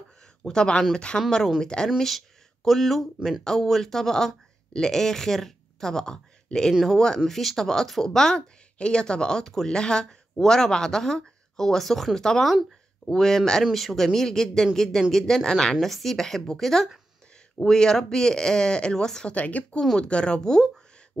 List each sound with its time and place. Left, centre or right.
0.4 s speech: centre
2.0 s speech: centre
19.3 s speech: left